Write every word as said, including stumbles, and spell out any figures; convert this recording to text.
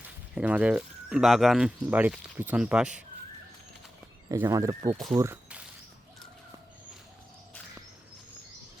এই যে আমাদের বাগান, বাড়ির পিছন পাশ, এই যে আমাদের পুকুর।